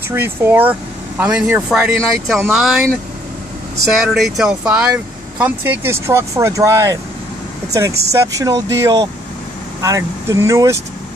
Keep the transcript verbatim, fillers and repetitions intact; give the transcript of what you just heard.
Three four. I'm in here Friday night till nine, Saturday till five. Come take this truck for a drive. It's an exceptional deal on a, the newest.